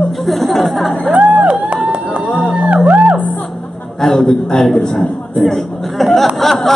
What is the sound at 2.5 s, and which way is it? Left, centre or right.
Music, right.